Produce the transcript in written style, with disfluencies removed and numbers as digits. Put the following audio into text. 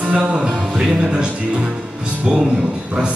Настало время дождей, вспомнил про.